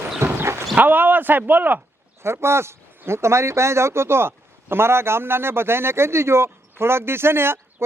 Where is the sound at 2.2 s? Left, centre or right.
Right.